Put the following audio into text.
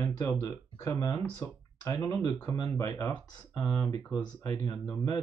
Enter the command. So I don't know the command by heart because I do not know much.